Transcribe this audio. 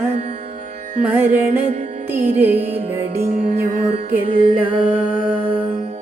മരണത്തിരയിലടിഞ്ഞോർക്കെല്ലാം.